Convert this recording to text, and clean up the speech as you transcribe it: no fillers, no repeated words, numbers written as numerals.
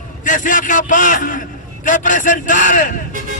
Que sea capaz de presentar.